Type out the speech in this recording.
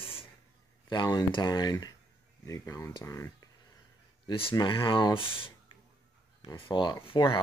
Valentine. Nick Valentine. This is my house. My Fallout 4 house.